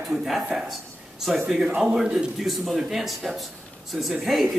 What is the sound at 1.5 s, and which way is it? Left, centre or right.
A man's voice, centre.